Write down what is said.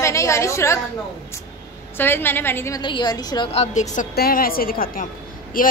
मैंने ये वाली shrug, so guys मैंने पहनी थी, मतलब ये वाली श्रग आप देख सकते हैं, मैं ऐसे दिखाती हूँ आपको। ये।